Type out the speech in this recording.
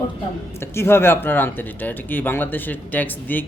করতাম। তা কিভাবে আপনারা আনতেন এটা? এটা কি বাংলাদেশের ট্যাক্স দিয়ে?